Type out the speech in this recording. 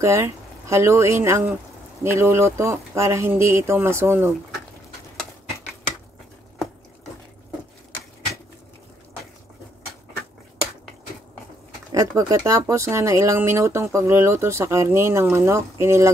Haluin ang niluluto para hindi ito masunog. At pagkatapos nga ng ilang minutong pagluluto sa karne ng manok, inilagay